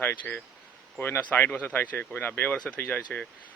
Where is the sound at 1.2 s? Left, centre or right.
Centre.